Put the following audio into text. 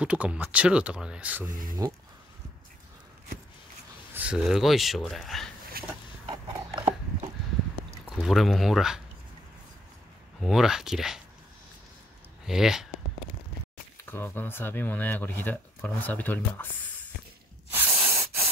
ことか真っ茶色だったからね。すんご。すごいっしょ、これ。これもほら。ほら、綺麗。ええ。ここのサビもね、これひどい。これもサビ取ります。